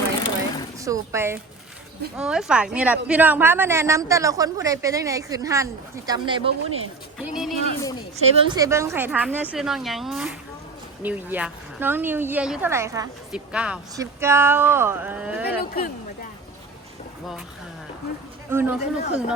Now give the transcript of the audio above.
สวยๆสู่ไป โอ้ยฝากนี่แหละพี่น้องพามาแนะนำแต่ละคนผู้ใดเป็นยังไงขึ้นหันที่จำได้บ่บูนี่ นี่นี่นี่นี่นี่ เซเบิงเซเบิงไข่ถามเนี่ยซื้อน้องหยัง นิวเยียค่ะ น้องนิวเยียอายุเท่าไหร่คะ 19 19เออ เป็นลูกครึ่งมาจ้ะ บอค่ะ เออน้องคือลูกครึ่งเนาะ